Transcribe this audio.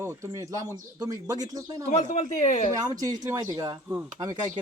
हो, तुम्ही लांबून तुम्ही बघितलंच नाही ना आम्हाला. तुम्हाला ते तुम्ही आमची हिस्ट्री माहिती का, आम्ही काय केलं?